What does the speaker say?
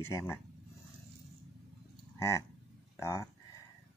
Xem nè ha, đó.